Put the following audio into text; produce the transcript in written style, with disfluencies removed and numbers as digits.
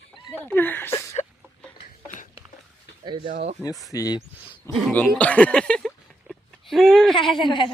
এই দেখো। ইসি, গন্ধ।